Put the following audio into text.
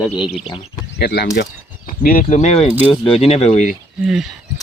હતી આમાં. એટલે આમ જો બે એટલું મેં હોય, બે એટલું જીને ભાઈ હોય.